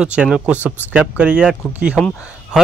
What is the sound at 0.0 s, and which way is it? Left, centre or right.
Speech, centre.